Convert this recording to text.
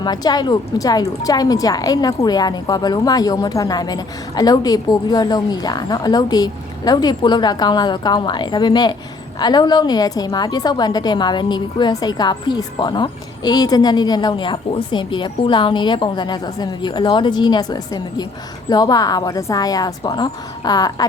မှာကြိုက်လို့မကြိုက်လို့ကြိုက်မကြိုက်အဲ့နှစ်ခုတွေကနေကွာဘလို့မှရုန်းမထွက်နိုင်ပဲနဲ့အလုပ်တွေပိုပြီးတော့လုပ်မိတာနော်အလုပ်တွေပိုလုပ်တာကောင်းလားဆိုတော့ကောင်းပါတယ်ဒါပေမဲ့အလုပ်လုပ်နေတဲ့အချိန်မှာပစ္စုပ္ပန်တည့်တည့်မှာပဲနေပြီးကိုယ့်ရဲ့စိတ်က peace ပေါ့နော်အေးအေးချမ်းချမ်းလေးနဲ့လုပ်နေတာပိုအဆင်ပြေတယ်ပူလောင်နေတဲ့ပုံစံနဲ့ဆိုအဆင်မပြေဘူးအလောတကြီးနဲ့ဆိုအဆင်မပြေဘူးလောဘအားပေါ့ desires ပေါ့နော်အာ။